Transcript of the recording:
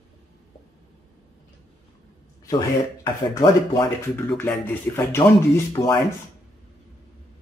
So here, if I draw the point, it will look like this. If I join these points,